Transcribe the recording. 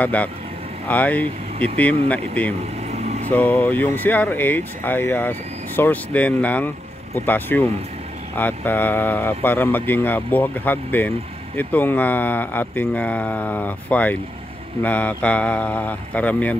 Product ay itim na itim. So yung CRH ay source din ng potassium at para maging buhaghag din itong ating file na karamihan.